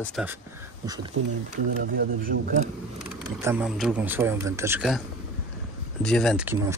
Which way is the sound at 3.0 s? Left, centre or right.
Centre.